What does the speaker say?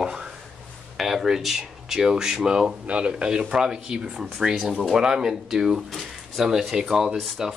Average Joe Schmo. It'll probably keep it from freezing, but what I'm going to do is I'm going to take all this stuff.